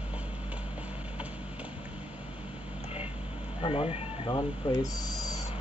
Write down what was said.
Come on, don't freeze.